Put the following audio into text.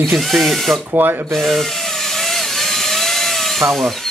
You can see it's got quite a bit of power.